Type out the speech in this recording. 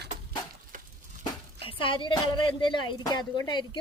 സാരിയുടെ കളർ എന്തെങ്കിലും ആയിരിക്കും, അതുകൊണ്ടായിരിക്കും.